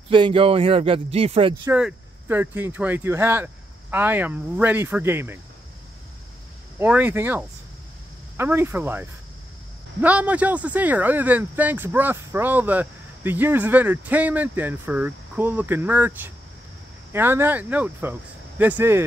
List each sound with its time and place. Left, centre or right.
0.1 s speech: right
1.7 s speech: centre
6.8 s speech: centre
10.0 s speech: centre